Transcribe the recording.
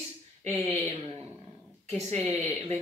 che se